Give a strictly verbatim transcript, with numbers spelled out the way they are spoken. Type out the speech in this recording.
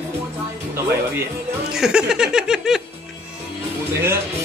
ทำไมวะพี่ พูดไปเถอะ